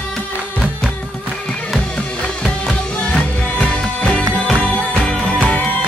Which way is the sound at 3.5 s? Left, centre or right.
Left.